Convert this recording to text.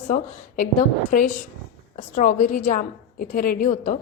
असं एकदम fresh strawberry जाम इथे रेडी होतं.